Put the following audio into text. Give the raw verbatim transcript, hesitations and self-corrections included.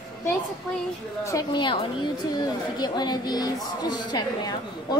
Basically, check me out on YouTube. If you get one of these, just check me out. Or